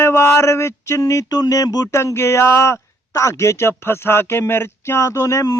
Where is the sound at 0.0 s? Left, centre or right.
Left.